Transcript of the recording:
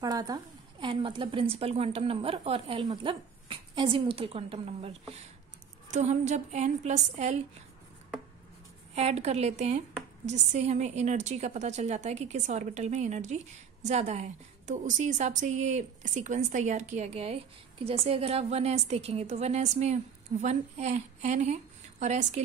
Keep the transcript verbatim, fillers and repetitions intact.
पढ़ा था। एन मतलब principal quantum number और एल मतलब azimuthal quantum number. तो हम जब N plus L add कर लेते हैं, जिससे हमें एनर्जी का पता चल जाता है कि किस ऑर्बिटल में एनर्जी ज़्यादा है। तो उसी हिसाब से ये सीक्वेंस तैयार किया गया है कि जैसे अगर आप वन एस देखेंगे तो वन एस में वन एन है और एस के।